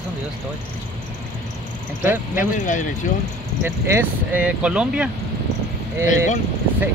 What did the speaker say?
Donde yo estoy. Entonces, me gusta la dirección. Es Colombia. Callejón.